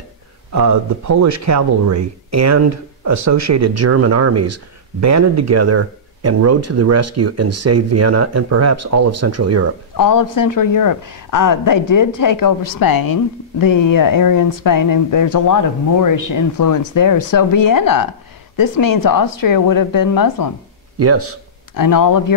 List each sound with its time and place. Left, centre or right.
0.5 s speech: right
9.9 s speech: left
21.0 s speech: right
21.7 s speech: left